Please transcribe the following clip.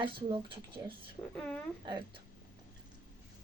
Ice vlog çekeceğiz. Evet.